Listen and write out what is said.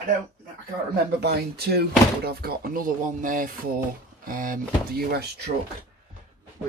I can't remember buying two, but I've got another one there for the US truck.